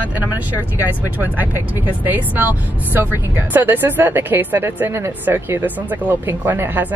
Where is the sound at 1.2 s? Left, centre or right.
Right.